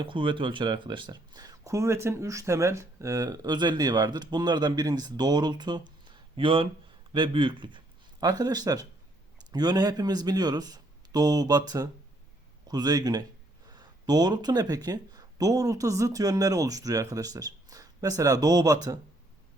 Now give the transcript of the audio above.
Kuvvet ölçer arkadaşlar. Kuvvetin 3 temel özelliği vardır. Bunlardan birincisi doğrultu, yön ve büyüklük. Arkadaşlar, yönü hepimiz biliyoruz. Doğu, batı, kuzey, güney. Doğrultu ne peki? Doğrultu zıt yönleri oluşturuyor arkadaşlar. Mesela doğu, batı.